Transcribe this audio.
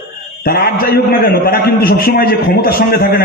তারা আর যাই হোক না কেন, তারা কিন্তু সবসময় যে ক্ষমতার সঙ্গে থাকে না।